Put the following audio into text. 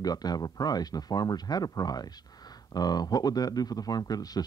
Got to have a price, and if farmers had a price, what would that do for the Farm Credit System?